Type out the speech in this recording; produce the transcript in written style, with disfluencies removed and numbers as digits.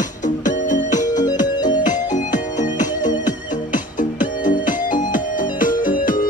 (no speech)